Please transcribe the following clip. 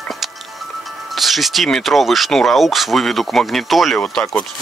6-метровый шнур AUX выведу к магнитоле. Вот так вот.